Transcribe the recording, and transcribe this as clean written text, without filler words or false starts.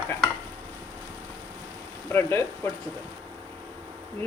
Bread പൊടിച്ചത്. ഇനി.